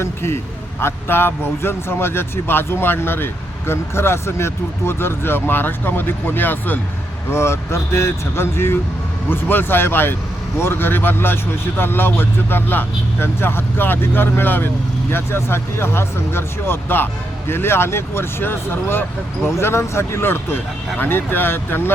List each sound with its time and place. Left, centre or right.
0.0 s speech: left
7.3 s speech: left